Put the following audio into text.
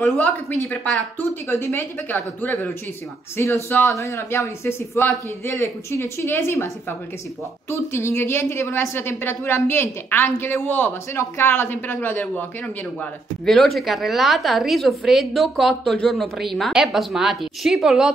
Col wok quindi prepara tutti i condimenti perché la cottura è velocissima. Sì, lo so, noi non abbiamo gli stessi fuochi delle cucine cinesi, ma si fa quel che si può. Tutti gli ingredienti devono essere a temperatura ambiente, anche le uova, se no cala la temperatura del wok e non viene uguale. Veloce carrellata, riso freddo cotto il giorno prima, è basmati, cipollotto.